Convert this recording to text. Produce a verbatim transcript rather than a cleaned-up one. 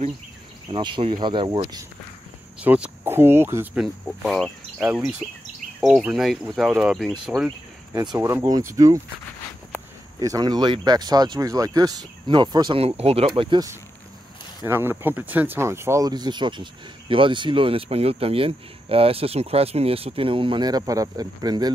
And I'll show you how that works. So it's cool because it's been uh, at least overnight without uh, being started. And so what I'm going to do is I'm going to lay it back sideways like this. No, first I'm going to hold it up like this. And I'm going to pump it ten times. Follow these instructions. Yo voy a decirlo en español también. Uh, este es un Craftsman y esto tiene una manera para prender.